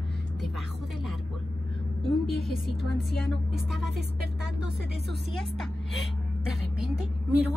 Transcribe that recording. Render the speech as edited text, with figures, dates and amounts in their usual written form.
Debajo del árbol, un viejecito anciano estaba despertándose de su siesta. De repente miró.